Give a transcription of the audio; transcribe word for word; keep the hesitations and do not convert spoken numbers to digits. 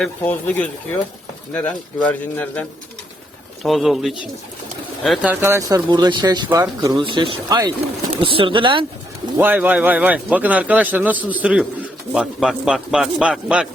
Ev tozlu gözüküyor. Neden? Güvercinlerden toz olduğu için. Evet arkadaşlar, burada şeş var. Kırmızı şeş. Ay, ısırdı lan. Vay vay vay vay. Bakın arkadaşlar nasıl ısırıyor. Bak bak bak bak bak bak.